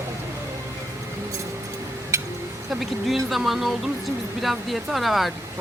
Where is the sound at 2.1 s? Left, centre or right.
Right.